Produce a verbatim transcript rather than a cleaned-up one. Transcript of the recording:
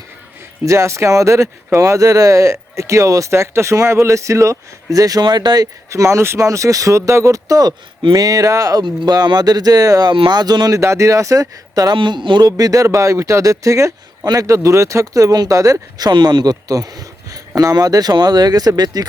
যে আজকে আমাদের সমাজের কি অবস্থা। একটা সময় বলে ছিল যে সময়টায় মানুষ মানুষকে শ্রদ্ধা করতো, মেয়েরা বা আমাদের যে মা জননী দাদিরা আছে তারা মুরব্বীদের বা তাদের থেকে অনেকটা দূরে থাকতো এবং তাদের সম্মান করতো। মানে আমাদের সমাজ হয়ে গেছে ব্যতি।